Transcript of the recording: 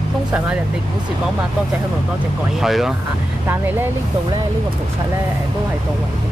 通常啊，人哋古時講嘛，多隻香爐多隻鬼啊。係咯。但係咧呢度咧呢個菩薩咧都係度為。